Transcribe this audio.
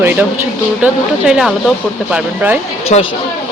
এটা হচ্ছে দুটো দুটো চাইলে আলাদাও পড়তে পারবেন। প্রায় 600।